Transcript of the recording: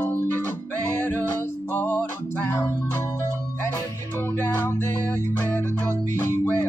It's the baddest part of town. And if you go down there, you better just beware.